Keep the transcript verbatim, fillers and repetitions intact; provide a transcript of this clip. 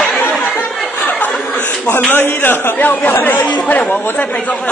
我很乐意的。不要不要，快点快点，我我在拍照，快点。